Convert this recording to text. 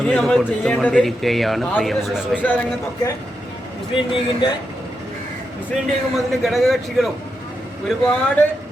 ഇത് കൊടുത്തുകൊണ്ടിരിക്കുകയാണ് പ്രിയമുള്ളവരെ. ശുശ്രൂഷ രംഗത്തൊക്കെ മുസ്ലിം ലീഗും അതിന്റെ ഘടകകക്ഷികളും ഒരുപാട്.